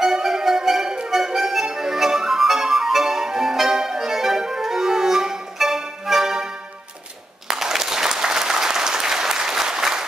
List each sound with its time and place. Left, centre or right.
0.0 s music: centre
1.1 s harmonica: centre
7.4 s applause: centre